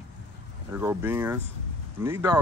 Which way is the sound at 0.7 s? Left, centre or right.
Centre.